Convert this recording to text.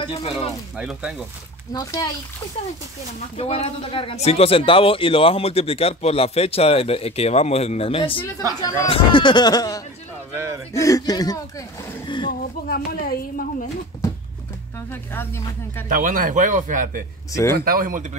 Aquí, pero ahí los tengo. No sé, ahí quizás el que quiera más. Yo voy a tu carga. 5 centavos y lo vas a multiplicar por la fecha que llevamos en el mes. El chile se lo echamos. A ver. ¿O qué? No, pongámosle ahí más o menos. Entonces alguien más se encarga. Está bueno ese juego, fíjate. 5 centavos y multiplicar.